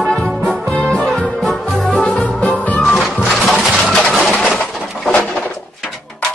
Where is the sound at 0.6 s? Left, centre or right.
Left.